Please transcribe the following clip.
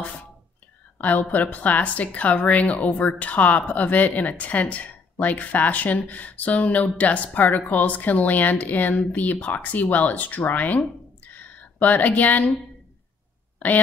I will put a plastic covering over top of it in a tent-like fashion so no dust particles can land in the epoxy while it's drying. But again, I